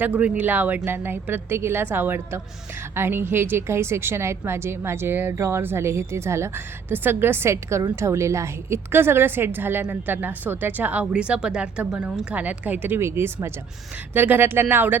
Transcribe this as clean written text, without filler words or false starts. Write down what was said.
गृहिणीला आवडणार नाही, प्रत्येकीलाच आवडतं. आणि हे जे काही सेक्शन आहेत माझे माझे ड्रॉवर झाले, हे ते झालं, तर सगळं सेट करून ठेवलेलं आहे. इतकं सगळं सेट झाल्यानंतर ना स्वतःच्या आवडीचा पदार्थ बनवून खाण्यात काहीतरी वेगळीच मजा. जर घरातल्यांना आवडत.